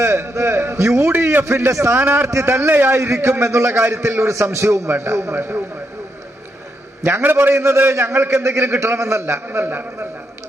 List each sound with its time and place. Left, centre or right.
0.0 s a sound: right
1.3 s a man's voice: right
2.2 s a man's voice: right
2.5 s a man's voice: right
4.9 s a man's voice: right
7.1 s a man's voice: right
7.5 s a man's voice: right